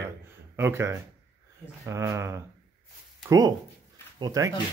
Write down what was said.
Okay. Cool. Well, thank you.